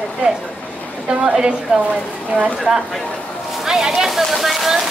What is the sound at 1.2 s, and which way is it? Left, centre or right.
Speech, centre.